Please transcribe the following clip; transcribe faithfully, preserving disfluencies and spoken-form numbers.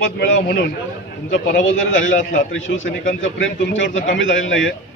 मिळावं म्हणून तुमचा पराभव जरी झालेला असला तरी शिवसैनिकांचं प्रेम तुमच्यावर कमी झालेलं नाहीये.